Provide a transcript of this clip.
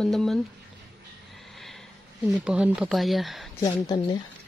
Teman-teman, ini pohon pepaya jantan ya.